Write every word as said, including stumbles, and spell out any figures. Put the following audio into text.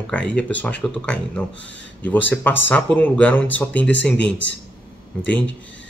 Cair, a pessoa acha que eu tô caindo. Não. De você passar por um lugar onde só tem descendentes, entende?